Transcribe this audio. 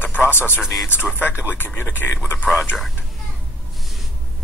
The processor needs to effectively communicate with the project.